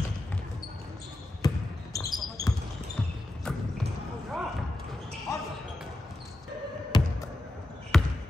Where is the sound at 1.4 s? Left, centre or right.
Centre.